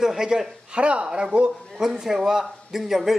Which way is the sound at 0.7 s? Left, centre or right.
Right.